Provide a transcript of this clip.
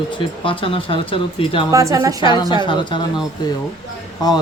হচ্ছে 5 আনা 4.5 রত্তি, এটা আমাদের 5 আনা কাছে 4 আনা 4.5 4.5 আনাতেও পাওয়া।